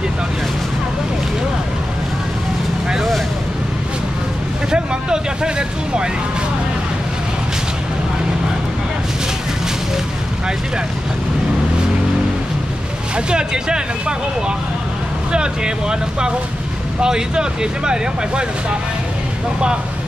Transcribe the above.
来落来，你汤忙倒掉，汤来煮糜哩。来这边，啊，最后一个啥200块无啊？最后一个无啊，200块。鲍鱼最后一个啥物200块200，200。